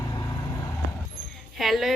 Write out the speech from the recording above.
Hello.